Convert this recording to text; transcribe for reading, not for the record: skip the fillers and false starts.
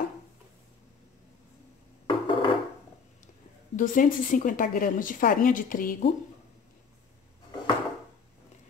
250 gramas de farinha de trigo.